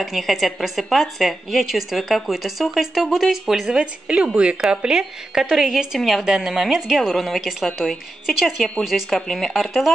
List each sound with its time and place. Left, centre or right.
0.0 s a woman's voice: centre
3.8 s a woman's voice: right
5.9 s a woman's voice: centre
6.2 s a woman's voice: centre